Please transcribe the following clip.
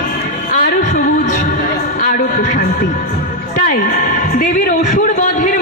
আরও সবুজ, আরও প্রশান্তি। তাই দেবীর অসুর বধের।